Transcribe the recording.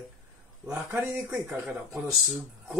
分かりにくいかから、このすっご